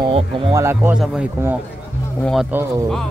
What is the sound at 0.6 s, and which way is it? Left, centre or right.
Speech, centre.